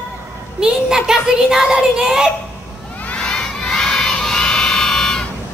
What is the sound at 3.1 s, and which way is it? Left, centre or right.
Crowd, centre.